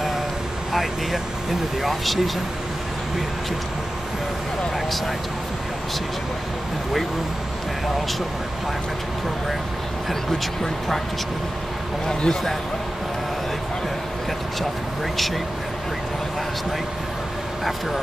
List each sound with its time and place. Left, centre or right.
0.7 s speech: centre
12.1 s speech: left